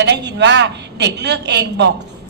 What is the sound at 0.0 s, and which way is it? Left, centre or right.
A woman's voice, right.